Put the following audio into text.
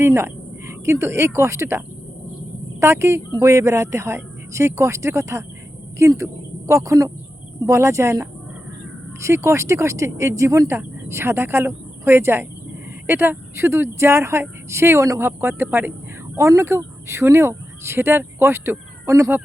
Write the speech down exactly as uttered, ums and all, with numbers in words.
নয়, কিন্তু এই কষ্টটা তাকেই বয়ে বেড়াতে হয়। সেই কষ্টের কথা কিন্তু কখনো বলা যায় না। সেই কষ্টে কষ্টে এই জীবনটা সাদা কালো হয়ে যায়। এটা শুধু যার হয় সেই অনুভব করতে পারে, অন্য কেউ শুনেও সেটার কষ্ট অনুভব।